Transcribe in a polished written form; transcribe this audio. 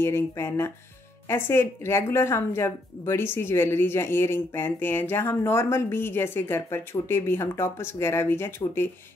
Earring पहनना। ऐसे regular हम जब बड़ी सी ज्वेलरी या इयरिंग पहनते हैं, या हम नॉर्मल भी जैसे घर पर छोटे भी हम टॉप्स वगैरह भी या छोटे।